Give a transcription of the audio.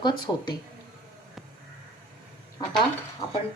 होते. आता आपण.